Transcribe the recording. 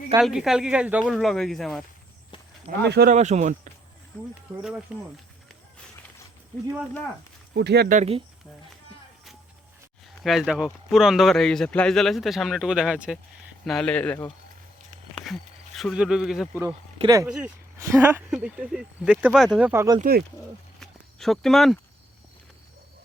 কালকে guys double blog হয়ে গেছে আমার। আমি সৌরভ আর সুমন। তুই সৌরভ আর সুমন। পুঁটি মাছ না? পুঠি আর ডার্কি। গাইজ দেখো পুরো অন্ধকার হয়ে গেছে, ফ্ল্যাশ জ্বালাইছে তো সামনেটুকু দেখা যাচ্ছে, নাহলে দেখো সূর্য ডুবে গেছে পুরো। কিরে দেখতে পাই তোকে? পাগল তুই, শক্তিমান।